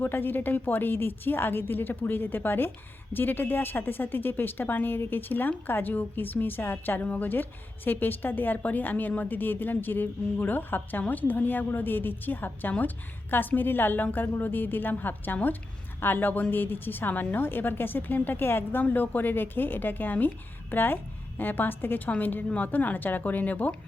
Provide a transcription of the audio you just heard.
গোটা জিরেটা আমি পরেই দিচ্ছি, আগে দিলে এটা পুড়ে যেতে পারে। জিরেটা দেওয়ার সাথে সাথে যে পেস্টটা বানিয়ে রেখেছিলাম কাজু, কিশমিশ আর চারুমগজের, সেই পেস্টটা দেওয়ার পরে আমি এর মধ্যে দিয়ে দিলাম জিরে গুঁড়ো হাফ চামচ, ধনিয়া গুঁড়ো দিয়ে দিচ্ছি হাফ চামচ, কাশ্মীরি লাল লঙ্কার গুঁড়ো দিয়ে দিলাম হাফ চামচ, আর লবণ দিয়ে দিচ্ছি সামান্য। এবার গ্যাসের ফ্লেমটাকে একদম লো করে রেখে এটাকে আমি প্রায় 5 থেকে 6 মিনিটের মতো নাড়াচাড়া করে নেব।